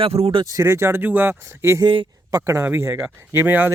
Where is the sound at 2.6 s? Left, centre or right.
Right.